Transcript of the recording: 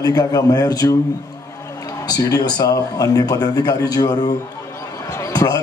पालिकाका मेयरज्यू, सिडिओ साहब, अन्य पदाधिकारीज्यूहरू।